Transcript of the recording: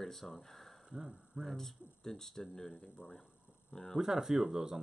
Greatest song. Oh, well. I just didn't do anything for me. You know? We've had a few of those on.